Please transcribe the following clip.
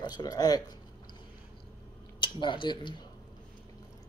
I should have asked, but I didn't.